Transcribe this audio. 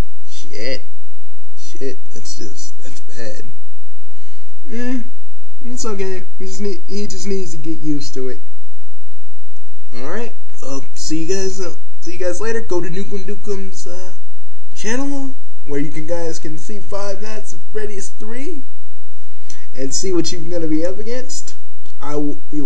Shit. Shit, that's bad. It's okay. He just needs to get used to it. Alright. Well, see you guys later. Go to Nukem Dukem's channel where you guys can see Five Nights at Freddy's 3 and see what you're gonna be up against. We